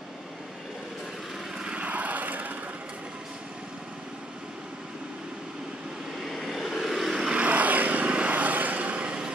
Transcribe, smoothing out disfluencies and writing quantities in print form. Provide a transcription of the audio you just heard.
(no speech)